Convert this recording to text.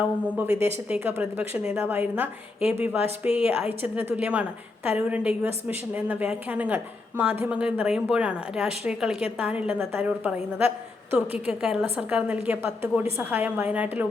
മുമ്പ് വിദേശത്തേക്ക് പ്രതിപക്ഷ നേതാവായിരുന്ന AB വാജ്പേയിയെ അയച്ചതിന് തുല്യമാണ് തരൂരിന്റെ US mission എന്ന വ്യാഖ്യാനങ്ങൾ മാധ്യമങ്ങളിൽ നിറയുമ്പോഴാണ് രാഷ്ട്രീയ കളിക്ക് താനില്ലെന്ന് തരൂർ പറയുന്നത്. തുർക്കിക്ക് കേരള സർക്കാർ നൽകിയ 10 കോടി സഹായം വയനാട്ടിൽ.